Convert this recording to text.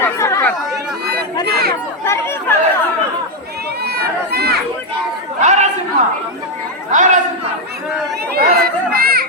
Narasimha, Narasimha.